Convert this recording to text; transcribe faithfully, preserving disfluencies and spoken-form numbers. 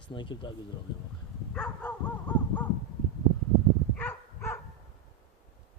Sanki daha güzel oluyor bak.